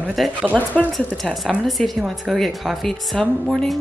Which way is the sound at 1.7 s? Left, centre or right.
Centre.